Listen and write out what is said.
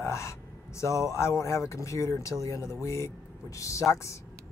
So I won't have a computer until the end of the week, which sucks.